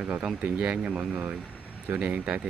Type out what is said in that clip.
Gò Công, Tiền Giang nha mọi người. Chùa này hiện tại thì.